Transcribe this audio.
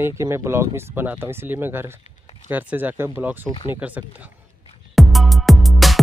कि मैं ब्लॉग भी बनाता हूँ, इसलिए मैं घर से जाकर ब्लॉग शूट नहीं कर सकता।